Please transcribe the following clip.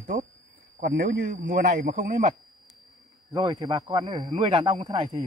Tốt. Còn nếu như mùa này mà không lấy mật rồi thì bà con nuôi đàn ong như thế này thì.